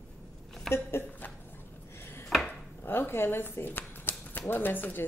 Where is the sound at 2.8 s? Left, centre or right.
Left.